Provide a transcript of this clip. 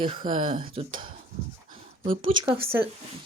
Тут липучках все.